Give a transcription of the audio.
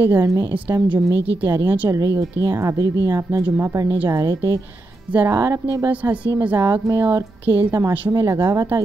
घर में इस टाइम जुम्मे की तैयारियां चल रही होती हैं। आबिर भी यहाँ अपना जुम्मा पढ़ने जा रहे थे। ज़रार अपने बस हंसी मजाक में और खेल तमाशों में लगा हुआ था।